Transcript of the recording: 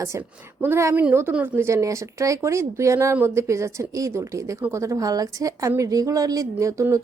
আছে। বন্ধুরা, আমি নতুন নতুন ডিজাইন নিয়ে আসার ট্রাই করি। 2 আনার মধ্যে পেয়ে যাচ্ছেন এই দুলটি। দেখুন কতটা ভালো লাগছে। আমি রেগুলারলি নতুন নতুন।